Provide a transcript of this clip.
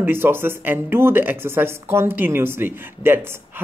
Resources and do the exercise continuously. That's